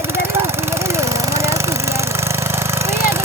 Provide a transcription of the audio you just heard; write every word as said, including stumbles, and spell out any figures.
এদিকে লুকিয়ে লইলো মনে হয়।